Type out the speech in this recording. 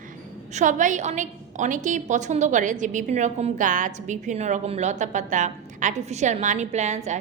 সবাই অনেকেই পছন্দ করে যে বিভিন্ন রকম গাছ, বিভিন্ন রকম লতাপাতা, artificial money plants.